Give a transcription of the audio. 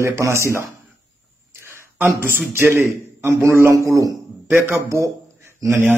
Indépendance la, an dusu jɛlen, an bololankolon, bɛɛ ka bɔ ŋaniya.